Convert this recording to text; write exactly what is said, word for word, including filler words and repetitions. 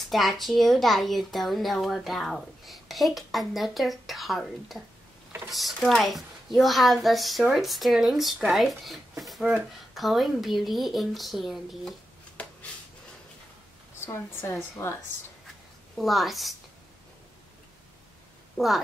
Statue that you don't know about. Pick another card. Strife. You'll have a short sterling strife for calling beauty and candy. This one says lust. Lust. Lust.